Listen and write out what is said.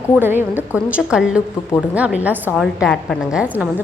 கூடவே வந்து கொஞ்சம் கல் உப்பு போடுங்க, அப்படி இல்லை சால்ட் ஆட் பண்ணுங்கள். ஸோ நம்ம வந்து